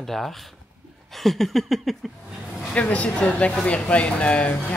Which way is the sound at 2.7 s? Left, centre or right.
Centre.